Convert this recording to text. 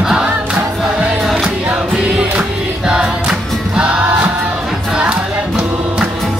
Ang Pasko ay awitan, awit sa halad mo.